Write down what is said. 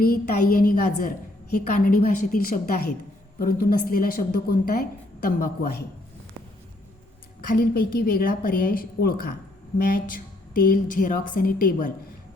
ताई आणि गाजर हे कानडी भाषेतील शब्द आहेत, परंतु नसलेला शब्द कोणता आहे? तंबाखू आहे. खालीलपैकी वेगळा पर्याय ओळखा. मॅच, तेल, झेरॉक्स आणि टेबल.